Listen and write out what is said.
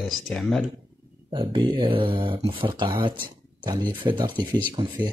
استعمال بمفرقعات تاع les feux d'artifice يكون فيه.